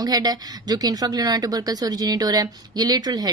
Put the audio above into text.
Head है जो कि इंफ्राग्लेनॉइड ट्यूबरकल से ओरिजिनेट हो रहा है, ये लेटरल हेड।